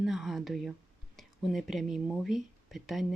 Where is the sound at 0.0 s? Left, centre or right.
Centre.